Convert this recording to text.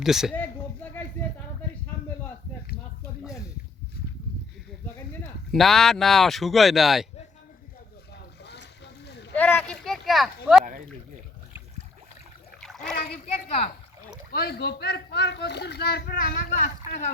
দিছে। না না, শুকায় নাই। এ রাকিব কেকা, এ রাকিব কেকা, ওই গোপের পর কদ্দুর যাওয়ার পর আমাকে আস্তানা।